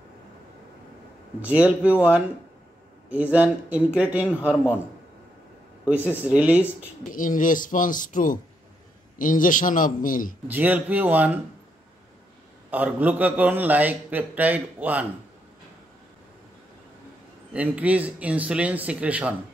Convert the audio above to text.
GLP-1 is an incretin hormone which is released in response to ingestion of meal. GLP-1 or glucagon-like peptide 1 increase insulin secretion.